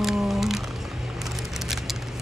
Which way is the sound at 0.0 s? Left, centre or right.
Centre.